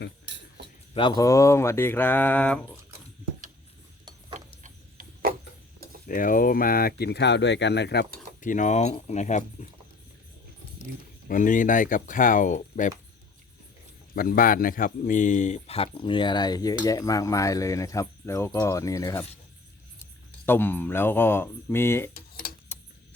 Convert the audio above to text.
ครับผมสวัสดีครับ เดี๋ยวมากินข้าวด้วยกันนะครับ พี่น้องนะครับ วันนี้ได้กับข้าวแบบบ้านๆนะครับ มีผักมีอะไรเยอะแยะมากมายเลยนะครับ แล้วก็นี่นะครับ ต้มแล้วก็มี